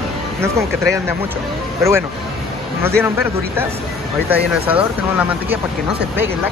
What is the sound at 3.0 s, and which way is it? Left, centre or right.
Speech, centre.